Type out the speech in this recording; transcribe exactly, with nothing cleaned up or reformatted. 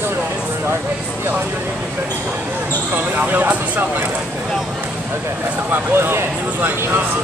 Carlito or something like that. That's the Papa He was like, uh.